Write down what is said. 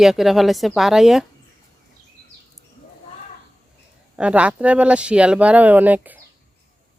ইয়া করে ফেলাইছে পাড়াইয়া। আর রাত্রেবেলা শিয়াল বাড়ায় অনেক।